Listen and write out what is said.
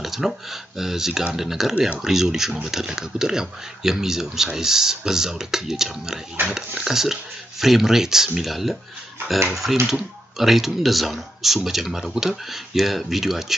ማለት ነው። እዚህ ጋር አንድ ነገር ያው resolution ኑ በተለቀ ቁጥር ያው የሚይዘውም size በዛው ልክ እየጨመረ ይመጣል። ከስር frame rate የሚል አለ። Frame rate ኡም እንደዛው ነው። እሱም በጨመረ ቁጥር የቪዲዮአችን